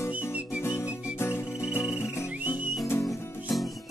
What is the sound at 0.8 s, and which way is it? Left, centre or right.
Music, left.